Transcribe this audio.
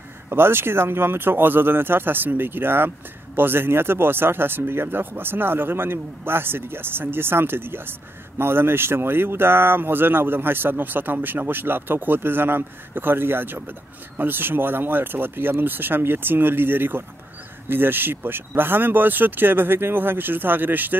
و بعدش که دیدم که من می‌تونم آزادانه تر تصمیم بگیرم، با ذهنیت بازتر تصمیم بگیرم، دیدم خب اصلا علاقه من این بحث دیگه است، اصلا یه سمت دیگه است. من آدم اجتماعی بودم، حاضر نبودم 8 ساعت 9 ساعت هم بشینم پشت لپ‌تاپ کد بزنم یا کار دیگه انجام بدم. من دوست داشتم با آدم‌ها ارتباط بگیرم، من دوست داشتم یه تیم رو لیدری کنم، leadership باشم. و همین باعث شد که به فکر این بکنم که چجور تغییر رشته.